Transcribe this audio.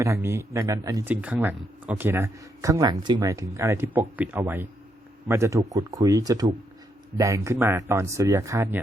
ทางนี้ ดังนั้นอันนี้จึงข้างหลัง โอเคนะ ข้างหลังจึงหมายถึงอะไรที่ปกปิดเอาไว้ มันจะถูกขุดคุย จะถูกแดงขึ้นมาตอนสุริยคราสเนี่ย